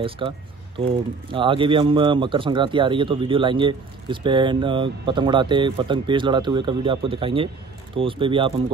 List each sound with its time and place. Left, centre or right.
0.2 s speech: centre